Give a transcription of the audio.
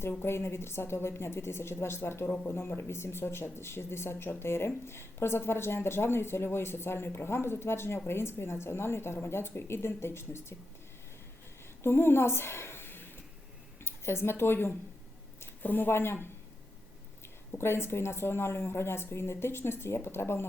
України від 30 липня 2024 року номер 864 про затвердження державної цільової соціальної програми з утвердження української національної та громадянської ідентичності. Тому у нас з метою формування української національної громадянської ідентичності є потреба в